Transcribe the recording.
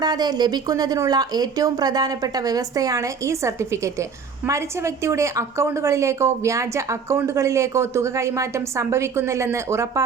കൂടാതെ ലഭിക്കുന്നതിനുള്ള ഏറ്റവും പ്രധാനപ്പെട്ട വ്യവസ്ഥയാണ് ഈ സർട്ടിഫിക്കറ്റ്. മരിച്ച വ്യക്തിയുടെ അക്കൗണ്ടുകളിലേക്കോ വ്യാജ അക്കൗണ്ടുകളിലേക്കോ തുക കൈമാറ്റം സംഭവിക്കുന്നില്ലെന്ന്.